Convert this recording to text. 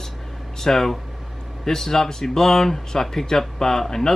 So this is obviously blown, so I picked up another.